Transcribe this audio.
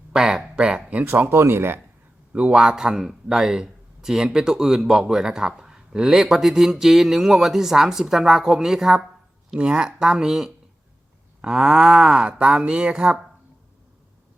88 เห็นสองตัวนี่แหละ หรือว่าท่านใดที่เห็นเป็นตัวอื่นบอกด้วยนะครับ เลขปฏิทินจีนในงวดวันที่ 30 ธันวาคมนี้ครับ นี่ฮะ ตามนี้ ตามนี้ครับ